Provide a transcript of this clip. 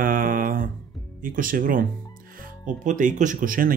20 ευρώ. Οπότε 20-21.